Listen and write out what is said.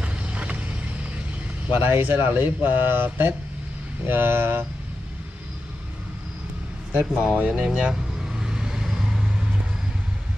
Và đây sẽ là clip test mồi anh em nha.